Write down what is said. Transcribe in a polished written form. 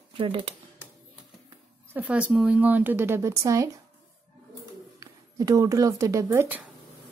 Credit. So first moving on to the debit side, the total of the debit.